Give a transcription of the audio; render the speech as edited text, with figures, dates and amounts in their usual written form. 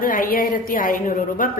5500 ரூபாய்.